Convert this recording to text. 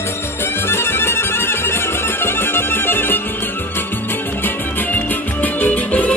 (no speech)